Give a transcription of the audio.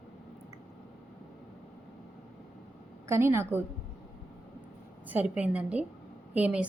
కానీ నాకు సరిపోయిందండి. ఏం.